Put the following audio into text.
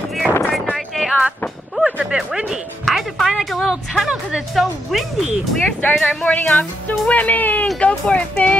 We are starting our day off. Ooh, it's a bit windy. I had to find like a little tunnel because it's so windy. We are starting our morning off swimming. Go for it, Finn.